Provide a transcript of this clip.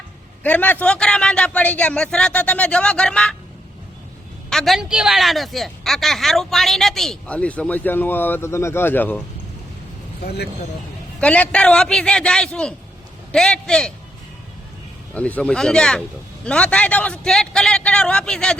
ઘરમાં છોકરા માંદા પડી ગયા. મસરા તો તમે જોવો ઘરમાં. આ ગંદકી વાળાનો છે, આ કઈ સારું પાણી નથી. આની સમસ્યા ન આવે તો તમે ક્યાં જાઓ? કલેક્ટર ઓફિસે જઈશું ઠેઠ તે. આની સમસ્યા ન સમજ્યા? થાય તો? ન થાય તો હું ઠેઠ કલેક્ટર ઓફિસે.